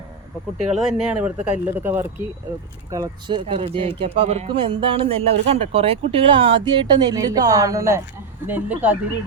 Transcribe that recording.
അപ്പൊ കുട്ടികൾ തന്നെയാണ് ഇവിടുത്തെ കല്ലതൊക്കെ വറക്കി കളച്ച് ഒക്കെ റെഡിയാക്കി. അപ്പൊ അവർക്കും എന്താണ് നെല്ല് അവർ കണ്ട കുറെ കുട്ടികൾ ആദ്യമായിട്ട് നെല്ല് കാണണേ, നെല്ല് കതിരിടുക.